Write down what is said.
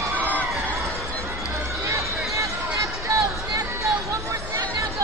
Snap, snap, snap and go, snap and go. One more snap, now go.